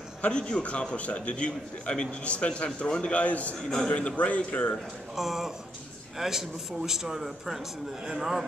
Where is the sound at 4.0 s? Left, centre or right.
Left.